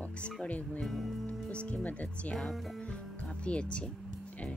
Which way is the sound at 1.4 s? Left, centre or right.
Left.